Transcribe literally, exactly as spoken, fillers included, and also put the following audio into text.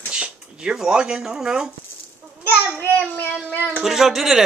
You're vlogging. I don't know. What did y'all do today?